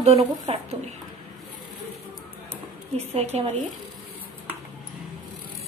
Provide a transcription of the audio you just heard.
दोनों को काट दूंगी। इस तरह की हमारी ये।